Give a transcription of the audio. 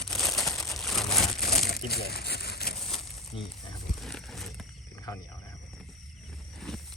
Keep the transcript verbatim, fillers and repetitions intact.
มาสองอาทิตย์เลย นี่นะครับผมนี่เป็นข้าวเหนียวนะครับผม